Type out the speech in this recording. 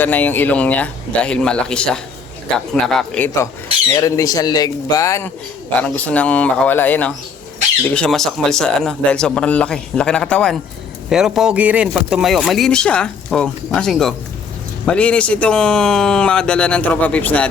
Na yung ilong niya dahil malaki siya. Kak na kak ito. Meron din siyang leg band. Parang gusto nang makawala yun, oh. Hindi ko siya masakmal sa ano dahil sobrang laki. Laki na katawan. Pero pogi rin pag tumayo. Malinis siya, ah. Oh, masing ko. Malinis itong mga dala ng Tropa Pips natin.